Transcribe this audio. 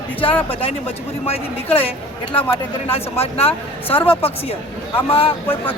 બીજા બધાની મજબૂરીમાંથી નીકળે એટલા માટે કરીને આ સમાજના સર્વપક્ષીય, આમાં કોઈ પક્ષ.